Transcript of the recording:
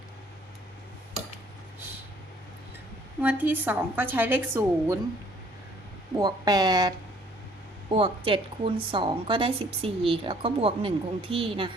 งวดที่ 2 ก็ใช้เลข 0 บวก 8 บวก 7 คูณ 2 ก็ได้ 14 แล้วก็บวก 1 คงที่นะคะ